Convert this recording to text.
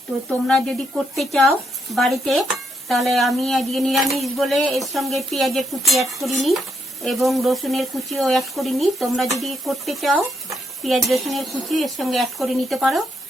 তো তোমরা যদি করতে চাও বাড়িতে, তাহলে আমি আজকে নিরামিষ বলে এর সঙ্গে পেঁয়াজের কুচি অ্যাড করিনি এবং রসুনের কুচিও অ্যাড করিনি। তোমরা যদি করতে চাও পেঁয়াজ রসুনের কুচি এর সঙ্গে অ্যাড করে নিতে পারো।